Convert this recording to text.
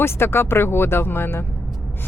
Ось така пригода в мене.